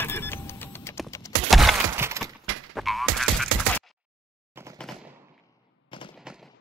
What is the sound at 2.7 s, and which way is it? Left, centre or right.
Frog, centre.